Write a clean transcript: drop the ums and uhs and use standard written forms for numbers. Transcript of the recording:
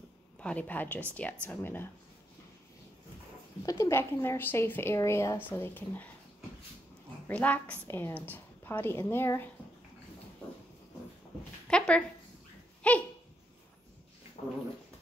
potty pad just yet, so I'm gonna put them back in their safe area so they can relax and potty in there. Pepper, hey!